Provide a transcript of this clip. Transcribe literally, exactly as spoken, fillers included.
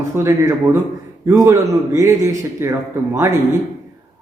ಸಂಶೋಧನೆ ಇರ್ಬೋದು, ಇವುಗಳನ್ನು ಬೇರೆ ದೇಶಕ್ಕೆ ರಫ್ತು ಮಾಡಿ.